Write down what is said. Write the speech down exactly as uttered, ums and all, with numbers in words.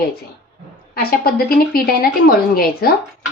घ्यायचं आहे. अशा पद्धतीने पीठ आहे ना ते मळून घ्यायचं.